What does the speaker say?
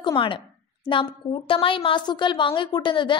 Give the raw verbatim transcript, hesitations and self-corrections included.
ക്കുമാണ്. നാം കൂട്ടമായി മാസ്കുകൾ വാങ്ങിക്കൂട്ടുന്നത്.